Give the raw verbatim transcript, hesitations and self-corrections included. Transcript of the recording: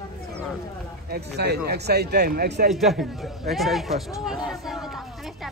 Exercise, exercise time, exercise time. Exercise first.